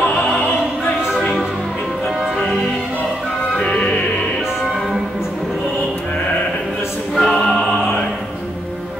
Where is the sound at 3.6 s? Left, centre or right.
Left.